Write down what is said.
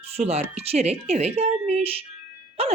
sular içerek eve gelmiş.